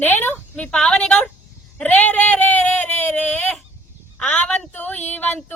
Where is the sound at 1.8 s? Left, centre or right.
Left.